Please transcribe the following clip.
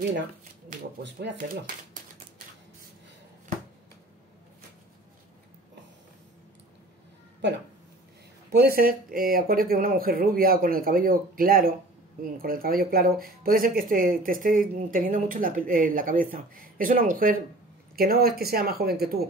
Divina. Digo, pues voy a hacerlo. Bueno, puede ser, Acuario, que una mujer rubia o con el cabello claro, puede ser que te esté teniendo mucho en la cabeza. Es una mujer que no es que sea más joven que tú.